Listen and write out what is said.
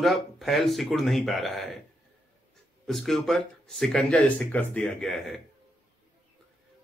फैल सिकुड़ नहीं पा रहा है, उसके ऊपर शिकंजा जैसे कस दिया गया है।